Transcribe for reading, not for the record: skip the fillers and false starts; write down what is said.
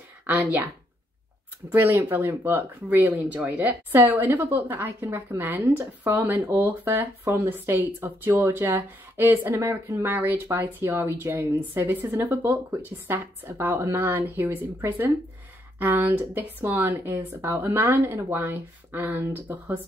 And yeah, brilliant, brilliant book. Really enjoyed it. So another book that I can recommend from an author from the state of Georgia is An American Marriage by Tayari Jones. So this is another book which is set about a man who is in prison. And this one is about a man and a wife, and the husband